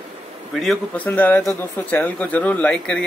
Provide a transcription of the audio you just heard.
Video को पसंद आ रहा है तो दोस्तों चैनल को जरूर लाइक करिए।